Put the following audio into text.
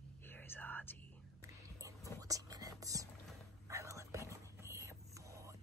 Here is Artie. In 40 minutes, I will have been in here for